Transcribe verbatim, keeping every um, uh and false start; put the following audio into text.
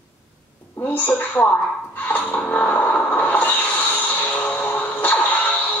Music four.